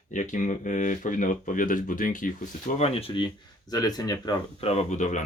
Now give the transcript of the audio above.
Jakim powinno odpowiadać budynki i ich usytuowanie, czyli zalecenia prawa budowlanego.